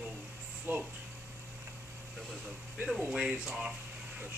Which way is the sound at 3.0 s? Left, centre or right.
Right.